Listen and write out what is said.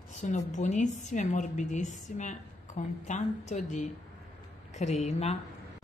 Sono buonissime, morbidissime, con tanto di crema.